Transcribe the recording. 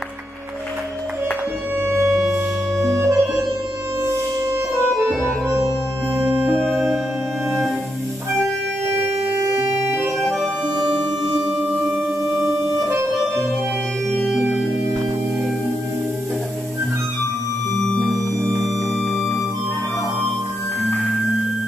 (no speech)